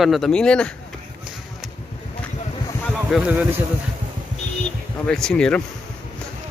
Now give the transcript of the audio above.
गर्न त मिलेन, बेहोस गरिसक्यो त। अब एकछिन हेरौँ।